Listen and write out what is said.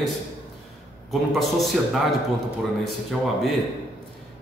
Como para a sociedade pontaporanense, que é a OAB,